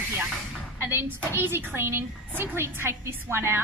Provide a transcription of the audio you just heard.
Here. And then for easy cleaning, simply take this one out.